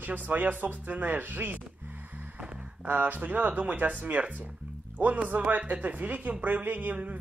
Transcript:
чем своя собственная жизнь, что не надо думать о смерти. Он называет это великим проявлением.